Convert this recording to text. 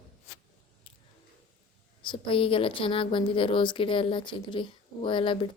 ಸ್ವಲ್ಪ ಈಗೆಲ್ಲ ಚೆನ್ನಾಗಿ ಬಂದಿದೆ ರೋಸ್ ಗಿಡ ಎಲ್ಲ, ಚಿಗುರಿ ಹೂವು ಎಲ್ಲ ಬಿಡ್ತಾ.